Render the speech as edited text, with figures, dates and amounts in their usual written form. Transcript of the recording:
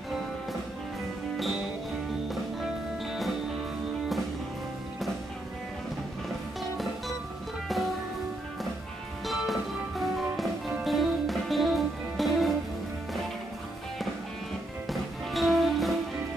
(no speech)